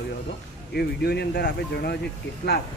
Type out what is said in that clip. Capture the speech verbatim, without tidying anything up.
આવ્યો હતો. એ વિડીયોની અંદર આપણે જણાવ્યું છે કે કેટલાક.